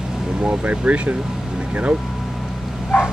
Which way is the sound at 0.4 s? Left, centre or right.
Right.